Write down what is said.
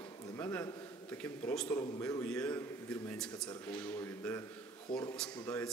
Для мене таким простором миру є вірменська церква у Львові, де хор складається.